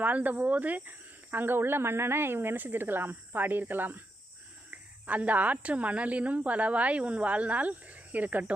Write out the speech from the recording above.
வாழ்ந்தபோது அங்கே உள்ள மன்னனை இவங்க என்ன செஞ்சுருக்கலாம், பாடியிருக்கலாம். அந்த ஆற்று மணலினும் பலவாய் உன் வாழ்நாள் இருக்கட்டும்.